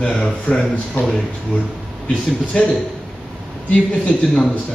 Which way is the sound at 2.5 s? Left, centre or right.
Left.